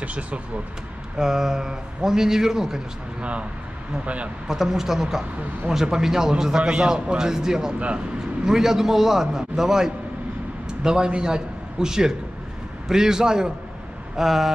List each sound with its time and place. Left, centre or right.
0.0 s speech: right
1.1 s a man's voice: centre
3.2 s speech: right
4.5 s a man's voice: centre
14.1 s speech: centre